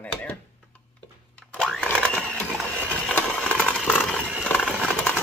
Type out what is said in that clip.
In there.